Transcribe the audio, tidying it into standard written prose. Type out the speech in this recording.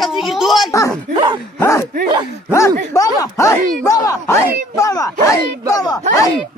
Baba, hey, Baba, hey, Baba, hey, Baba, hey.